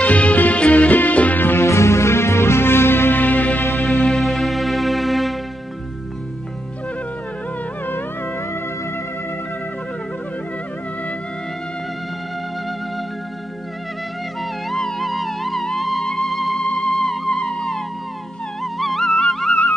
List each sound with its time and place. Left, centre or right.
0.0 s music: left
1.6 s music: left
4.2 s music: centre
14.4 s music: centre